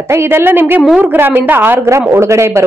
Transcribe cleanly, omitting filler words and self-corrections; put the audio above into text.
ಇದೆಲ್ಲ ನಿಮ್ಗೆ 3 ಗ್ರಾಮ್ ಇಂದ 6 ಗ್ರಾಮ್ ಒಳಗಡೆ ಬರುತ್ತೆ.